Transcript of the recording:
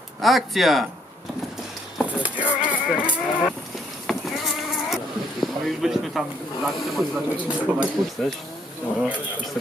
Akcja! My już byliśmy tam z akcją, a ty zacząłeś szykować. Jesteś? Dobra.